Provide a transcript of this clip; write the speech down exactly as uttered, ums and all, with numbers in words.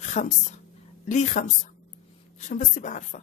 خمسة. ليه خمسة؟ عشان بس تبقى عارفة.